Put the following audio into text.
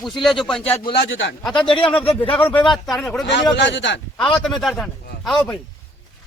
પૂછી લેજો, પંચાયત બોલાવજો તાન. આ તો દેખી, હમણાં બધા ભેગા કરો ભાઈ, વાત તારે નખડો બેની વાત. હા, બોલાવજો તાન. આવો તમે તાર તાને આવો ભાઈ.